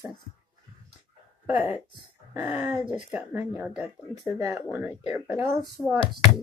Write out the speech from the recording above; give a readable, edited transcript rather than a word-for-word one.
But I just got my nail dug into that one right there. But I'll swatch these.